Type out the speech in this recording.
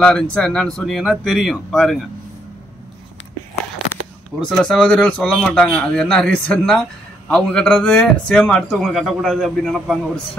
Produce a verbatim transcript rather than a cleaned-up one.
இருந்துச்சா என்னன்னு சொன்னீங்கன்னா தெரியும். பாருங்க, ஒரு சில சகோதரர்கள் சொல்ல மாட்டாங்க. அது என்ன ரீசன்னா, அவங்க கட்டுறது சேம் அடுத்தவங்க கட்டக்கூடாது அப்படின்னு நினைப்பாங்க ஒரு சில.